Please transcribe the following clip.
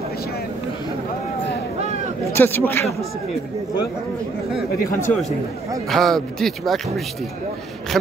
انت اسمك؟ هذه 25. ها بديت معك من جديد.